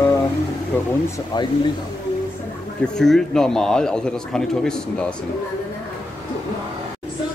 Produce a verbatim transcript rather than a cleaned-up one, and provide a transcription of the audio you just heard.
Für uns eigentlich gefühlt normal, außer dass keine Touristen da sind.